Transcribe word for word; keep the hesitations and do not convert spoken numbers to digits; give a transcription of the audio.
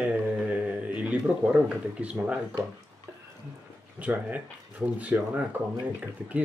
Il libro cuore è un catechismo laico, cioè funziona come il catechismo.